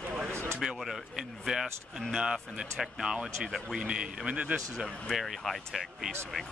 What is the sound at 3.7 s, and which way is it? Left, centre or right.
Speech, centre.